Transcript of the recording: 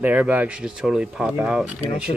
The airbag should just totally pop out, and it should.